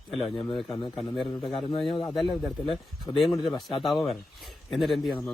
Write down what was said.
അല്ലോ, ഞാൻ കണ്ണുനീരിന്റെ കാരണം കഴിഞ്ഞാൽ അതല്ല തരത്തിൽ ഹൃദയം കൊണ്ടൊരു പശ്ചാത്താപം വരണം. എന്നിട്ട് എന്ത് ചെയ്യണം?